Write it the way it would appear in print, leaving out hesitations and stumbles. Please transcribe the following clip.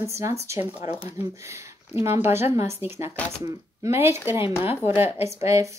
Սրանց չեմ կարողանում, իմ անբաժան մասնիկն է կազմում։ Մեր կրեմը, որը SPF